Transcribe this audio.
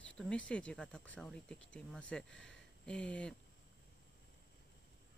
ちょっとメッセージがたくさん降りてきています。